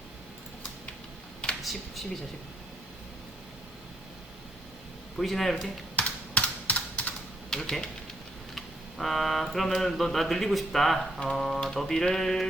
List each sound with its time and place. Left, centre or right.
1.4 s a sound: centre
5.1 s mantra: centre
6.0 s computer keyboard: left
7.5 s speech: centre
8.5 s mantra: centre